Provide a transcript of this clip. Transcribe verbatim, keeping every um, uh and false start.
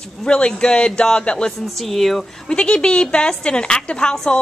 Really good dog that listens to you. We think he'd be best in an active household.